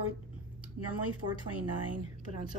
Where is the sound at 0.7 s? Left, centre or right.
Right.